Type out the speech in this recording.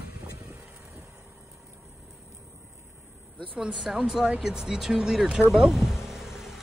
This one sounds like it's the 2-liter turbo.